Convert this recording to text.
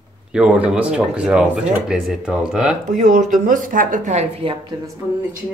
Yoğurdumuz çok güzel oldu. Çok lezzetli oldu. Bu yoğurdumuz farklı tarifli yaptığımız. Bunun içine